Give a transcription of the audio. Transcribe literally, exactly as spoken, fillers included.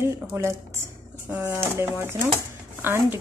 ሁለት አለ ማለት ነው። አንድ።